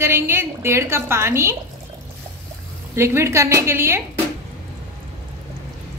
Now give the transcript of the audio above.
करेंगे 1.5 कप पानी लिक्विड करने के लिए।